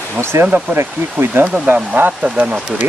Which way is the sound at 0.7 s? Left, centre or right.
Right.